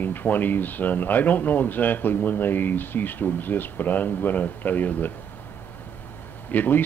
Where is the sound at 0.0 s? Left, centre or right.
Left.